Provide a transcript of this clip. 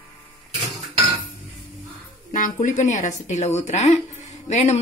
நான் குழிப்பணியார சட்டியில் ஊற்றுறேன். வேணும்னா.